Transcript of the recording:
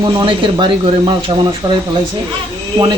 অনেকের বাড়ি ঘরে মাল সামানা সরাই ফেলাইছে, অনেক।